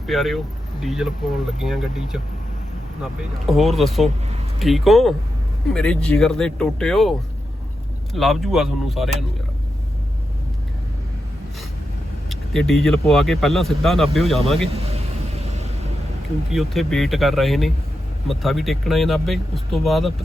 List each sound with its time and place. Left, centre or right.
0.1 s speech: centre
8.1 s speech: centre
12.3 s speech: centre
14.7 s speech: centre
16.5 s speech: centre